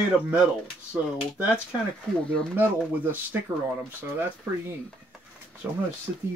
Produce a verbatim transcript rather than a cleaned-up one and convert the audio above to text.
Made of metal, so that's kind of cool. They're metal with a sticker on them, so that's pretty neat. So I'm gonna sit these.